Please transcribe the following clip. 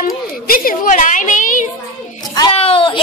This is what I made. So.